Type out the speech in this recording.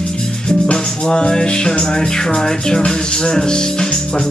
But why should I try to resist when